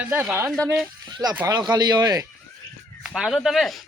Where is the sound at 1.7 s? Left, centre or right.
Right.